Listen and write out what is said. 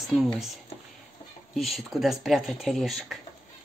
Проснулась. Ищет, куда спрятать орешек.